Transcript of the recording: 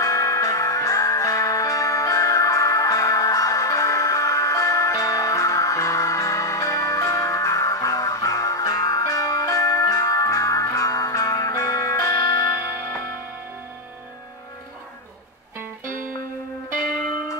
(no speech)